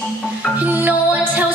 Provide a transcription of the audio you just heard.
No one tells.